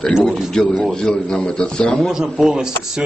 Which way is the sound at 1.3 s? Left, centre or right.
Centre.